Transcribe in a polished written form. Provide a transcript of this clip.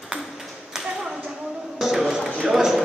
Yavaş.